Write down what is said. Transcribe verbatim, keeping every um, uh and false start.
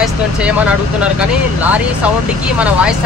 వాయిస్తో చేయమని అడుగుతున్నారు, కానీ లారీ సౌండ్కి మన వాయిస్.